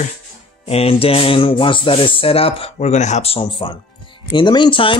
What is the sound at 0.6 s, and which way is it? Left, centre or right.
Music, left.